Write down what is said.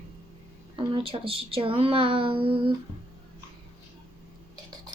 Almaya çalışacağım.